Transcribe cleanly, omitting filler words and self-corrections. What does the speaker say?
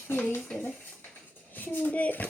Yere gitmedi. Şimdi.